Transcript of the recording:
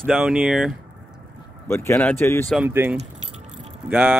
Down here. But can I tell you something? God.